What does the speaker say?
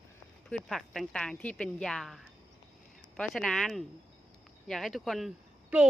พืชผักต่างๆที่เป็นยา เพราะฉะนั้น อยากให้ทุกคนปลูก